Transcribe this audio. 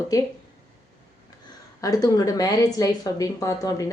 Okay, அடுத்து உங்களோட marriage life அப்படின்னு பார்த்தோம் அப்படின்னா.